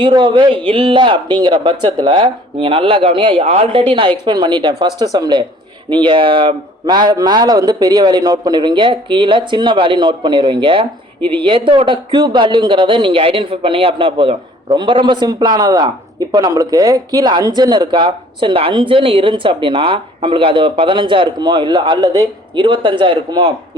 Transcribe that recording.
ஜீரோவே இல்லை அப்படிங்கிற பட்சத்தில் நீங்கள் நல்லா கவனிங்க. ஆல்ரெடி நான் எக்ஸ்பிளைன் பண்ணிட்டேன் ஃபஸ்ட்டு சம்லே. நீங்கள் மேலே வந்து பெரிய வேல்யூ நோட் பண்ணிடுவீங்க, கீழே சின்ன வேல்யூ நோட் பண்ணிடுவீங்க. இது எதோட கியூப் வேல்யூங்கிறத நீங்கள் ஐடென்டிஃபை பண்ணீங்க அப்படின்னா போதும். ரொம்ப ரொம்ப சிம்பிளானது தான். இப்போ நம்மளுக்கு கீழே 5ன்னு இருக்கா? ஸோ இந்த 5ன்னு இருந்துச்சு அப்படின்னா நம்மளுக்கு அது 15ஆக இருக்குமோ, இல்லை அல்லது 25ஆக இருக்குமோ?